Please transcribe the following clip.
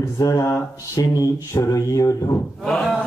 گلزارہ شینی شروئیو لو۔